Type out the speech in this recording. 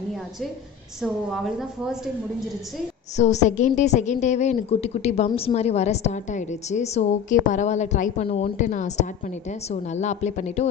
பண்ணியாச்சு. ஸோ அவ்வளோதான், first day முடிஞ்சிருச்சு. ஸோ செகண்ட் டேவே எனக்கு குட்டி குட்டி பம்ப்ஸ் மாதிரி வர ஸ்டார்ட் ஆகிடுச்சு. ஸோ ஓகே பரவாயில்ல ட்ரை பண்ணுவோன்ட்டு நான் ஸ்டார்ட் பண்ணிட்டேன். ஸோ நல்லா அப்ளை பண்ணிவிட்டு.